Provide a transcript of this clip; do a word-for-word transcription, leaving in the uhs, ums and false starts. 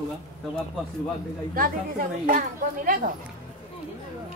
होगा तब आपको आशीर्वाद देगा। हमको मिलेगा।